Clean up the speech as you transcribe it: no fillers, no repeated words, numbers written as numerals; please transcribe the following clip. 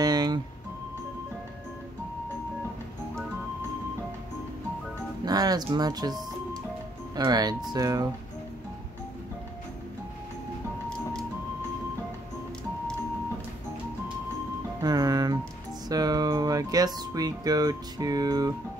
Not as much as... Alright, so... So I guess we go to...